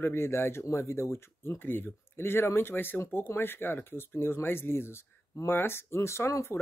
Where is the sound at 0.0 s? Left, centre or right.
Left.